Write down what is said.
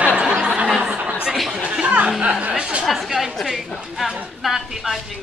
This is just going to mark the opening.